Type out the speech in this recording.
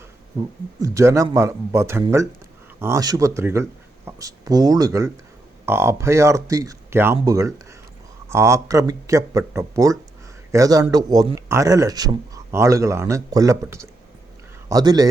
ജനപഥങ്ങൾ, ആശുപത്രികൾ, സ്കൂളുകൾ, അഭയാർത്ഥി ക്യാമ്പുകൾ ആക്രമിക്കപ്പെട്ടപ്പോൾ ഏതാണ്ട് 1.5 ലക്ഷം ആളുകളാണ് കൊല്ലപ്പെട്ടത്. അതിലെ.